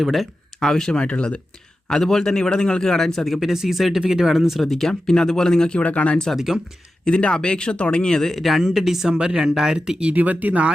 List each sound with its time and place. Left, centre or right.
0.0 s speech: centre
0.6 s speech: centre; by 1.4 s left
1.9 s a man's voice: centre
5.8 s speech: left
6.3 s speech: centre
7.0 s speech: left
8.4 s speech: centre
10.2 s speech: right